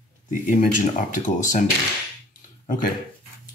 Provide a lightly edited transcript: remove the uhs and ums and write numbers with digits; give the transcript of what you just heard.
The image and optical assembly. Okay.